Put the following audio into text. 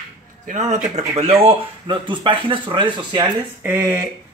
Si no, no te preocupes. Luego, no, tus páginas, tus redes sociales.